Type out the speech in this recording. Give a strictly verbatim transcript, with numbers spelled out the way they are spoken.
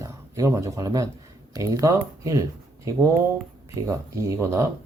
이걸 만족하려면 A가 일이고 B가 이이거나.